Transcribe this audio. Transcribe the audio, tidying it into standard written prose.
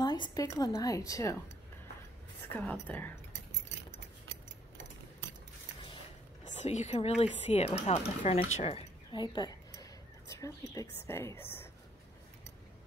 Nice big lanai too. Let's go out there. So you can really see it without the furniture, right? But it's really big space.